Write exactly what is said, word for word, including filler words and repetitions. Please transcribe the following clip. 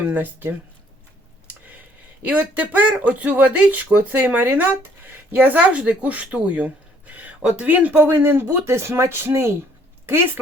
Ємності. І от тепер оцю водичку, оцей маринад я завжди куштую. От він повинен бути смачний, кислий.